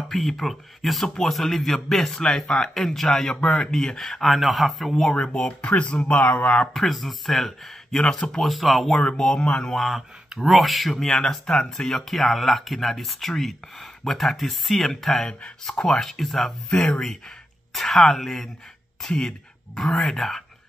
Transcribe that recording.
People, you're supposed to live your best life and enjoy your birthday and not have to worry about prison bar or prison cell. You're not supposed to worry about man want rush you. Me understand, so you can't lock in at the street. But at the same time, Squash is a very talented brother.